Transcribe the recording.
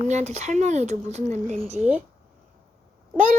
언니한테 설명해줘, 무슨 냄새인지.